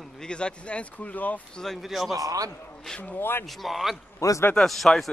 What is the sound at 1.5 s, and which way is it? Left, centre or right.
Speech, centre.